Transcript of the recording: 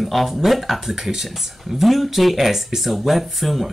Of web applications, Vue.js is a web framework.